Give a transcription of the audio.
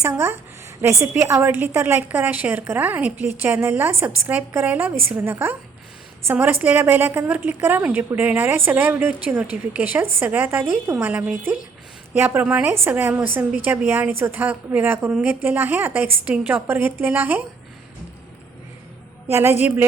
सांगा. रेसिपी आवडली तर लाईक करा, शेअर करा आणि प्लीज चॅनलला सबस्क्राईब करायला विसरू नका. समोर असलेल्या बेल आयकॉनवर क्लिक करा, म्हणजे पुढे येणाऱ्या सगळ्या व्हिडिओची नोटिफिकेशन सगळ्यात आधी तुम्हाला मिळतील. याप्रमाणे सगळ्या मोसंबीच्या बिया आणि चोथा वेगळा करून घेतलेला आहे. आता एक स्ट्रिंग चॉपर घेतलेला आहे. याला जी ब्लेड